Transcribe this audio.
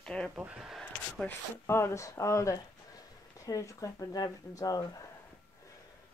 There, but with all the tillage equipment, everything's all.